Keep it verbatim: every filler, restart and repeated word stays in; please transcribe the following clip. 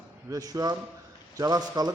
Ve şu an Calaskalı.